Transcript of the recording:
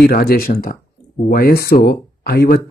ರಾಜೇಶ್ ಅಂತ. ವಯಸ್ಸು 50.